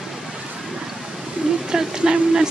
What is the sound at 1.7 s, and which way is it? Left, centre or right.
Speech, right.